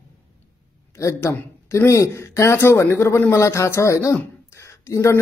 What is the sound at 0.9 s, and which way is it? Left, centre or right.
A man's voice, left.